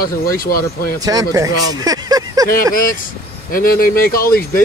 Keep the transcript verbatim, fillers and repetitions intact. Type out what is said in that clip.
Wastewater plants so much Tampax. problem. Tampax, and then they make all these big.